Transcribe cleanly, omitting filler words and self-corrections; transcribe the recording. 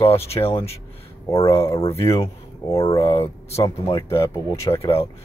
Sauce challenge or a review or something like that, but we'll check it out.